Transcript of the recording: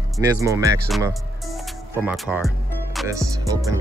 Nismo Maxima for my car. Let's open.